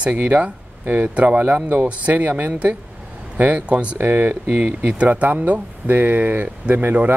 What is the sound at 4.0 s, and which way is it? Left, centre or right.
Speech, right.